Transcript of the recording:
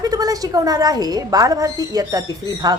मी तुम्हाला शिकवणार आहे बालभारती इयत्ता तिसरी भाग.